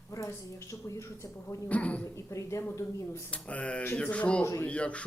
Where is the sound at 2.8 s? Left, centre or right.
Left.